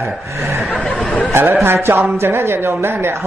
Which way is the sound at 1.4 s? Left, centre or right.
Right.